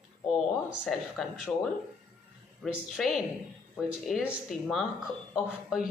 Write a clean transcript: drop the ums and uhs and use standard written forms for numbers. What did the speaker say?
or self-control, restraint, which is the mark of a